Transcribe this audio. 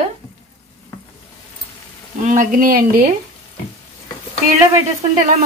మగ్గినాయండి. స్పీడ్లో పెట్టేసుకుంటే ఇలా.